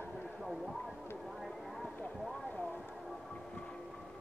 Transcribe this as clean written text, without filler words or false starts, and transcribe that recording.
To watch tonight at the final.